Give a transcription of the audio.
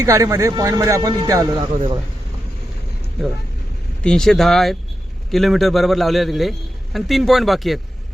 गाडीमध्ये पॉईंटमध्ये आपण इथे आलो, दाखवतोय बघा. हे बघा, 310 आहेत किलोमीटर बरोबर लावले आहेत तिकडे आणि 3 पॉईंट बाकी आहेत.